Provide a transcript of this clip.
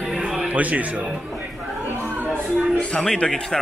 美味しいでしょ。寒い時来たら。